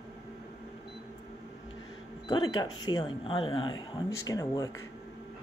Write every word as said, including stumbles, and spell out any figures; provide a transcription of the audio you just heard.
I've got a gut feeling. I don't know. I'm just gonna work.